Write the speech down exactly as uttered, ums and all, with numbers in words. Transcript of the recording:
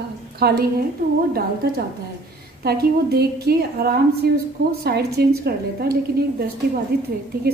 खाली है तो वो डालता जाता है ताकि वो देख के आराम से उसको साइड चेंज कर लेता है। लेकिन एक दृष्टिबाधित व्यक्ति के।